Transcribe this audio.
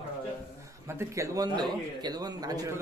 ಮತ್ತೆ ಕೆಲವೊಂದು ನ್ಯಾಚುರಲ್.